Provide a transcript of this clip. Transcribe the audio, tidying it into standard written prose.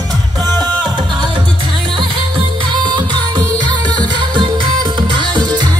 आज छाना है मन्ने, पानी लाना है मन्ने, आज।